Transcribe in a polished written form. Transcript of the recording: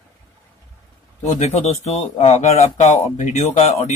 तो देखो दोस्तों, अगर आपका वीडियो का ऑडियो।